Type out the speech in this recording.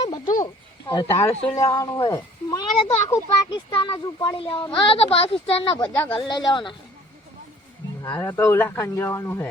બધું. તારે શું લેવાનું હોય? મારે તો આખું પાકિસ્તાન જ ઉપાડી લેવાનું. મારે તો પાકિસ્તાનના બધા ઘર લઈ લેવાના. મારે તો ઉલાખંડ જવાનું છે.